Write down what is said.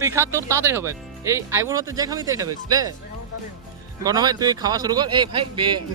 তুই খা, তোর তাড়াতাড়ি হবে। এই আইবুড় হতে যে খাবি তাই খাবে রে। কর্ণ ভাই, তুই খাওয়া শুরু কর। এই ভাই।